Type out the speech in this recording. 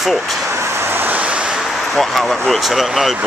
Foot. Quite how that works, I don't know,